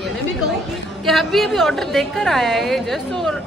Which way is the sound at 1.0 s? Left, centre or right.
Centre.